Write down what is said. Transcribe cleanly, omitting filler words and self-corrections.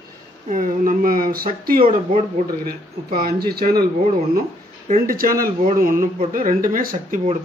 நம்ம சக்தியோட போர்டு போட்டிருக்கிறேன். இப்போ 5 சேனல் போர்டு ஒன்றும் 2 சேனல் போர்டு ஒன்று போட்டு ரெண்டுமே சக்தி போர்டு.